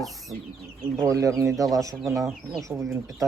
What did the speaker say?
Бройлерний дала, щоб вона, ну, щоб він питався.